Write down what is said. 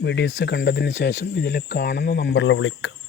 Videos കണ്ടതിന് ശേഷം ഇതിൽ കാണുന്ന നമ്പറിൽ വിളിക്കുക.